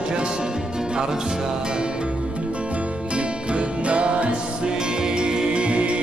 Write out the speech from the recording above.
Just out of sight, you could not see.